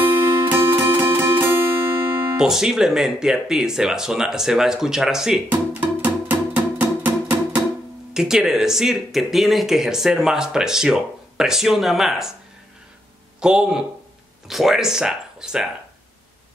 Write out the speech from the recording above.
Posiblemente a ti se va a escuchar así. ¿Qué quiere decir? Que tienes que ejercer más presión. Presiona más. Con fuerza. O sea,